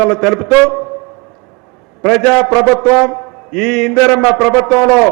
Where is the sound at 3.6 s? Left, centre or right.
Centre.